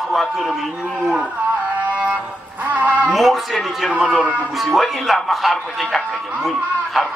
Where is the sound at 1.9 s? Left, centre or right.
Right.